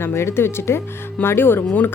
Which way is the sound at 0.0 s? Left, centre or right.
Left.